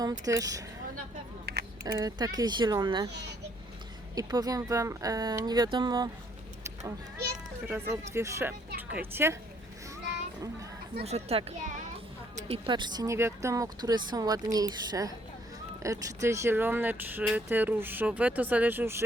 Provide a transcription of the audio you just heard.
Są też takie zielone. I powiem Wam, nie wiadomo. O, teraz odwieszę. Czekajcie. Może tak. I patrzcie, nie wiadomo, które są ładniejsze. Czy te zielone, czy te różowe. To zależy już.